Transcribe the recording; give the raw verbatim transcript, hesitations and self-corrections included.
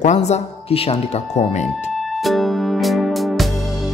Kwanza kisha andika comment.